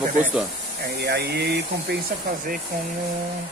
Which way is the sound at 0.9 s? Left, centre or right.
Right.